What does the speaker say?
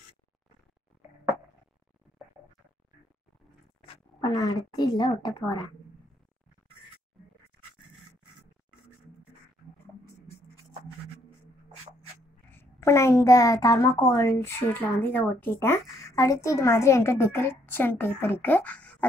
இப்போ நான் அடுத்து இதில் ஒட்ட போகிறேன். இப்போ நான் இந்த தர்மாகோல் ஷீட்டில் வந்து இதை ஒட்டிட்டேன். அடுத்து இது மாதிரி என்கிட்ட டெக்கரேஷன் டேப் இருக்குது.